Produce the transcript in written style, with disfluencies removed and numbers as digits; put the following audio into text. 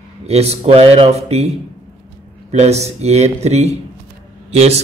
A square of t plus A3 A.